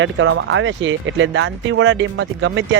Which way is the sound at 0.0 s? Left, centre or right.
Right.